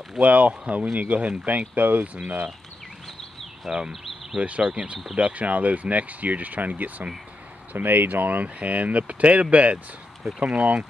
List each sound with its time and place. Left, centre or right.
0.2 s speech: right
1.8 s speech: right
3.6 s speech: centre
4.4 s speech: right
7.7 s speech: right